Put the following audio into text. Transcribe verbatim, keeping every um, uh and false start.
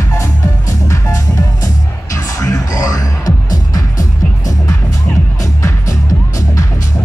To free your body.